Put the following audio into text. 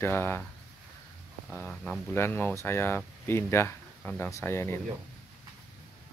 Udah 6 bulan mau saya pindah kandang saya ini.